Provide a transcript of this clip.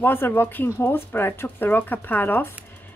Was a rocking horse, but I took the rocker part off.